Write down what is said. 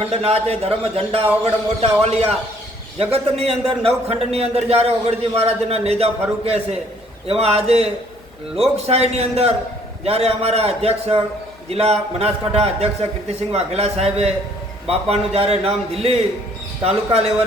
ખંડ નાચે ધર્મ ઝંડા ઓગડ મોટા ઓલિયા. જગતની અંદર નવખંડની અંદર જ્યારે ઓગડજી મહારાજના નેજા ફરૂકે છે, એમાં આજે લોકશાહીની અંદર જ્યારે અમારા અધ્યક્ષ જિલ્લા બનાસકાંઠા અધ્યક્ષ કીર્તિસિંહ વાઘેલા સાહેબે બાપાનું જ્યારે નામ દિલ્હી તાલુકા લેવલ.